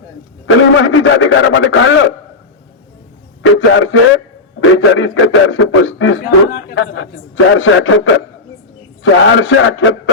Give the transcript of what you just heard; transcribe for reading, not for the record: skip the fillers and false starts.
त्यांनी माहितीच्या अधिकारामध्ये काढलं ते 442 का 435, 478, 478.